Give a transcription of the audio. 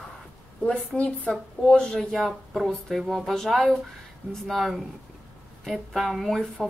Лосница кожа, я просто его обожаю. Не знаю, это мой